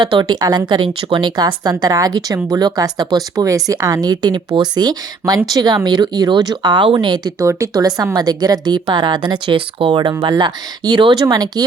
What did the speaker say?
తోటి అలంకరించుకొని కాస్తంత రాగి చెంబులో కాస్త పసుపు వేసి ఆ నీటిని పోసి మంచిగా మీరు ఈరోజు ఆవు నేతితోటి తులసమ్మ దగ్గర దీపారాధన చేసుకోవడం వల్ల ఈరోజు మనకి.